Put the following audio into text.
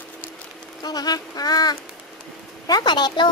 Đây nè ha. Đó. Rất là đẹp luôn.